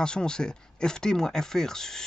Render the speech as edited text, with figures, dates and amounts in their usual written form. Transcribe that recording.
C'est FT moins FR.